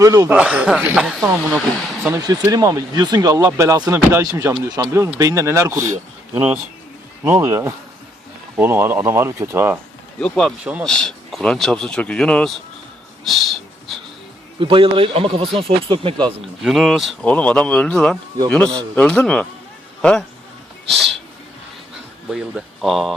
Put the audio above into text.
Böyle oldu. Nasıl amına koyayım? Sana bir şey söyleyeyim mi abi? Diyorsun ki Allah belasını bir daha içmeyeceğim diyor şu an, biliyor musun? Beyninde neler kuruyor. Yunus. Ne oluyor? Oğlum adam harbi kötü ha. Yok be abi, bir şey olmaz. Kur'an çarpsın çok iyi. Yunus. Şş. Bir bayılır ama kafasına soğuk su dökmek lazım bunu. Yunus. Oğlum adam öldü lan. Yunus Yok lan abi. öldün mü? He? Şş. Bayıldı. Aa.